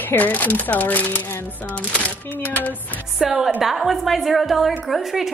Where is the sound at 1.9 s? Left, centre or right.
Left.